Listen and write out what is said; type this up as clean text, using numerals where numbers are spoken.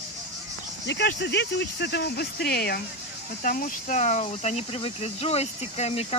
Мне кажется, дети учатся этому быстрее, потому что вот они привыкли с джойстиками,